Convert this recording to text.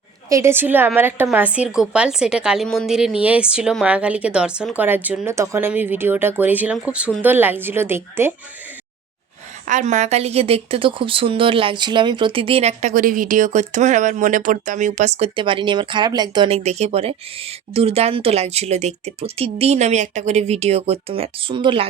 এটা ছিল আমার একটা মাসির গোপাল, সেটা কালী মন্দিরে নিয়ে এসেছিলো মা কালীকে দর্শন করার জন্য। তখন আমি ভিডিওটা করেছিলাম, খুব সুন্দর লাগছিল দেখতে। আর মা কালীকে দেখতে তো খুব সুন্দর লাগছিল। আমি প্রতিদিন একটা করে ভিডিও করতাম, আর আমার মনে পড়তো আমি উপাস করতে পারিনি, আমার খারাপ লাগতো অনেক দেখে পরে। দুর্দান্ত লাগছিল দেখতে। প্রতিদিন আমি একটা করে ভিডিও করতাম, এত সুন্দর।